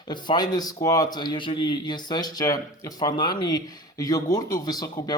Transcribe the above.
Fajny skład, jeżeli jesteście fanami jogurtów wysokobiałkowych.